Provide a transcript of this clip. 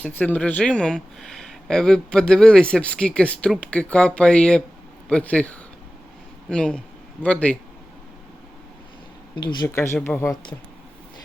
Цим режимом. Ви б подивилися б, скільки з трубки капає оцих, ну, води. Дуже, каже, багато.